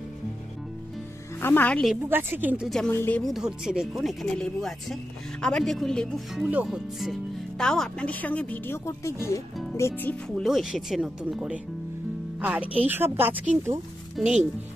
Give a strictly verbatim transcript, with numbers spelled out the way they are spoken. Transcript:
আমার লেবু গাছে কিন্তু যেমন লেবু ধরছে, দেখুন এখানে লেবু আছে, আবার দেখুন লেবু ফুলও হচ্ছে। তাও আপনাদের সঙ্গে ভিডিও করতে গিয়ে দেখছি ফুলও এসেছে নতুন করে। আর এই সব গাছ কিন্তু নেই।